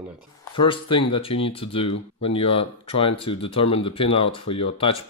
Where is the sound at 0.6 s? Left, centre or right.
Centre.